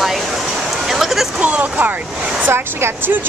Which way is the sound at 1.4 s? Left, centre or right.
Right.